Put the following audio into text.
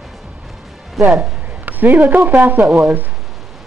Dead. See, look how fast that was.